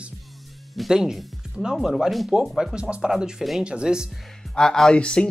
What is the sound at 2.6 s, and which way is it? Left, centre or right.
A man's voice, centre.